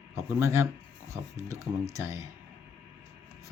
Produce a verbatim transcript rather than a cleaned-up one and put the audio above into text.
ขอบคุณมากครับ ขอบคุณทุกกำลังใจ